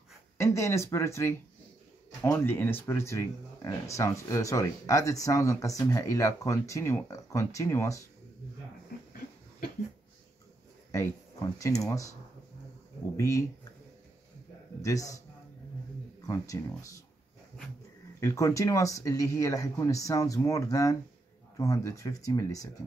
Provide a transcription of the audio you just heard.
In the inspiratory, only inspiratory sounds, sorry, added sounds نقسمها إلى continuous A continuous و B discontinuous. ال continuous اللي هي راح يكون ال sounds more than 250 millisecond.